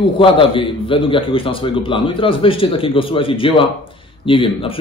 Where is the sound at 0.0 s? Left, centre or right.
Centre.